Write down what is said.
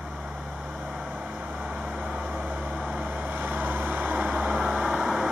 (no speech)